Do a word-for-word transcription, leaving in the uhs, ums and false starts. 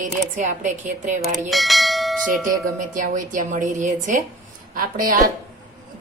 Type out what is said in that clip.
રહે છે. આપણે ખેતરે, વાડીએ, શેઢે, ગમે ત્યાં હોય ત્યાં મળી રહે છે. આપણે આ.